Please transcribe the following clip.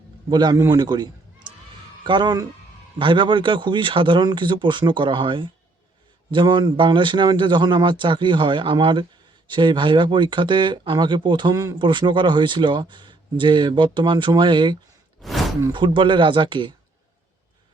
বলে আমি মনে করি। কারণ ভাইবা পরীক্ষায় খুবই সাধারণ কিছু প্রশ্ন করা হয়। যেমন বাংলাদেশ সেনাবাহিনীতে যখন আমার চাকরি হয়, আমার সেই ভাইবা পরীক্ষাতে আমাকে প্রথম প্রশ্ন করা হয়েছিল যে বর্তমান সময়ে ফুটবলের রাজা কে?